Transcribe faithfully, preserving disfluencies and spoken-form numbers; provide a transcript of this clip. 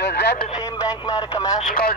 Is that the same Bank America MasterCard?